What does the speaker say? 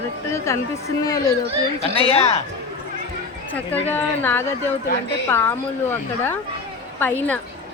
కరెక్ట్గా కనిపిస్తున్నాయో లేదో ఫ్రెండ్స్. చక్కగా నాగదేవతలు అంటే పాములు అక్కడ పైన.